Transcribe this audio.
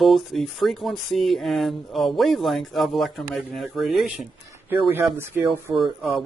Both the frequency and wavelength of electromagnetic radiation. Here we have the scale for